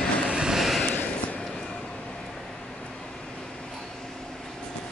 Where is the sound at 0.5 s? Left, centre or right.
Centre.